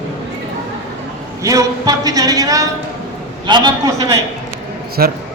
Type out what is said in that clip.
ఏ ఉత్పత్తి జరిగినా లాభం కోసమే. సార్.